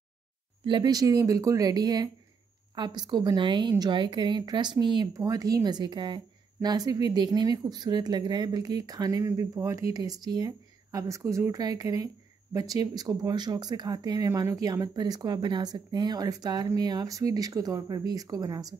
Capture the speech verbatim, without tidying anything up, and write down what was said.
लबे शीरीं बिल्कुल रेडी है। आप इसको बनाएं, इंजॉय करें। ट्रस्ट मी, ये बहुत ही मज़े का है। ना सिर्फ ये देखने में खूबसूरत लग रहा है बल्कि खाने में भी बहुत ही टेस्टी है। आप इसको ज़रूर ट्राई करें। बच्चे इसको बहुत शौक़ से खाते हैं। मेहमानों की आमद पर इसको आप बना सकते हैं और इफ़्तार में आप स्वीट डिश के तौर पर भी इसको बना सकते हैं।